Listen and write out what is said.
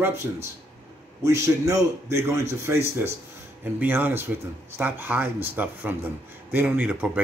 Interruptions. We should know they're going to face this and be honest with them. Stop hiding stuff from them. They don't need a probation.